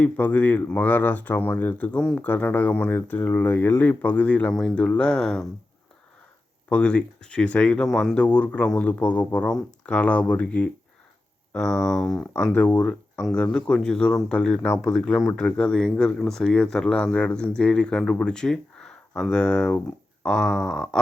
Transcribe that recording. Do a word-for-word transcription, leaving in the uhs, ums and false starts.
பகுதியில் மகாராஷ்டிரா மாநிலத்துக்கும் கர்நாடகா மாநிலத்தில் உள்ள எல்லை பகுதியில் அமைந்துள்ள பகுதி ஸ்ரீ சைலம். அந்த ஊருக்கு நம்ம வந்து போக போகிறோம். காலாபர்கி அந்த ஊர். அங்கேருந்து கொஞ்சம் தூரம் தள்ளி நாற்பது கிலோமீட்டருக்கு. அது எங்கே இருக்குதுன்னு சரியாக தெரில. அந்த இடத்தையும் தேடி கண்டுபிடிச்சி அந்த.